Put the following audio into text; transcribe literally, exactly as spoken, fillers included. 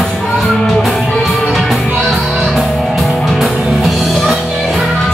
Tomorrow is big and far. Look at how.